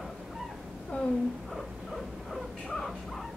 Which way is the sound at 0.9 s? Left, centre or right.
Left.